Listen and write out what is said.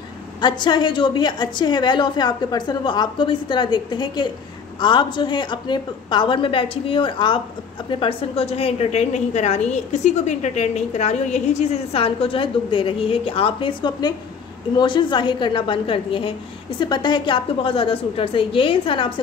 अच्छा है, जो भी है अच्छे हैं, वेल ऑफ है आपके पर्सन, वो आपको भी इसी तरह देखते हैं कि आप जो है अपने पावर में बैठी हुई हैं और आप अपने पर्सन को जो है एंटरटेन नहीं करा रही, किसी को भी एंटरटेन नहीं करा रही। और यही चीज़ इंसान को जो है दुख दे रही है कि आपने इसको अपने इमोशंस ज़ाहिर करना बंद कर दिए हैं। इसे पता है कि आपके बहुत ज़्यादा सूटर्स हैं, ये इंसान आपसे।